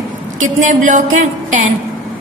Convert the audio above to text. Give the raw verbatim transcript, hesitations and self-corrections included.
कितने ब्लॉक हैं? टेन।